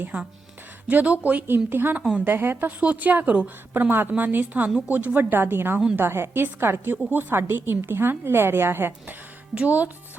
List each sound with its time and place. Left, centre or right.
0.1 s a woman's voice: right
2.8 s a woman's voice: right
3.8 s a woman's voice: right
9.6 s speech: right